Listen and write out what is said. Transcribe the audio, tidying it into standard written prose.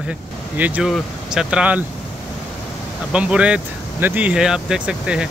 है। ये जो चतराल बम्बुरेत नदी है, आप देख सकते हैं।